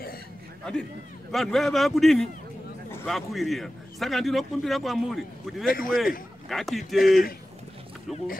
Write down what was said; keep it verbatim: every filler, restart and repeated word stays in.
Handiti vanhu vaya vakudini? Vakuwirirana. Saka ndinokumbira kwamuri kuti vedu wee, ngatiitei.